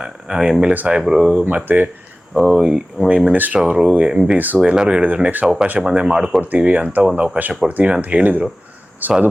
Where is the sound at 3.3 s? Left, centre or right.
Right.